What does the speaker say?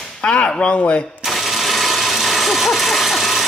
Ah, wrong way.